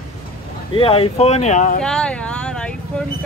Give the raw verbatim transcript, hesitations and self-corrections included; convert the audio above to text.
ये आईफोन यार। क्या यार आईफोन।